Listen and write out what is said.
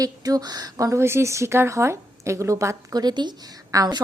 একটু কন্ট্রোভার্সির শিকার হয়, এগুলো বাদ করে দিই। আর।